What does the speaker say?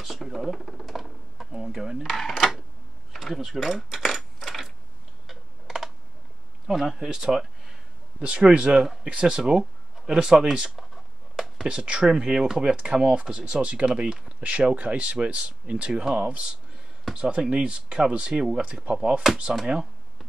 Screwdriver. I won't go in there. A different screwdriver. Oh no, it is tight. The screws are accessible. It looks like these bits of trim here will probably have to come off because it's obviously going to be a shell case where it's in two halves. So I think these covers here will have to pop off somehow.